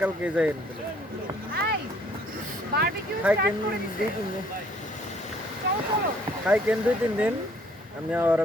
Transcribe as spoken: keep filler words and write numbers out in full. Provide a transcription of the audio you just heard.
কালকে যাই। এই বারবিকিউ স্টার্ট করে দিছে। থাইকেন দুই তিন দিন, চলো চলো। থাইকেন দুই তিন দিন, আমি আবার।